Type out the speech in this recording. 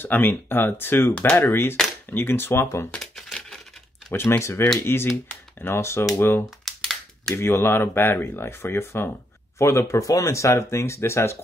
I mean, two batteries, and you can swap them, which makes it very easy and also will give you a lot of battery life for your phone. For the performance side of things, this has